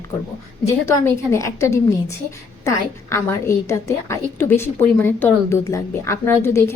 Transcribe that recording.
করব। যেহেতু আমি এখানে একটা ডিম নিয়েছি, তাই আমার এইটাতে একটু বেশি পরিমাণে তরল দুধ লাগবে। আপনারা যদি এখানে